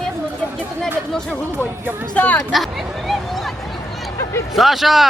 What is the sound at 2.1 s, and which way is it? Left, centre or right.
Speech, centre.